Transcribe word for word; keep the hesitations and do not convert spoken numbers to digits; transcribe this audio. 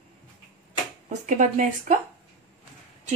उसके बाद मैं इसका।